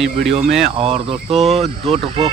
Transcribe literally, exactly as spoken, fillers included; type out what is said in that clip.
Video में। और दोस्तों दो ट्रकों।